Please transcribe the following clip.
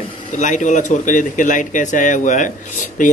तो लाइट वाला छोड़कर ये देखिए लाइट कैसे आया हुआ है। तो ये।